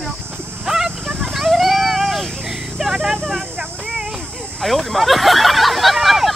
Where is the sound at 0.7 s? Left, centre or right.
Centre.